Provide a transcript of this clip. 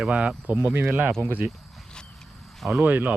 แต่ว่าผมบ่มีเวลาผมก็สิ เอาโรยรอบ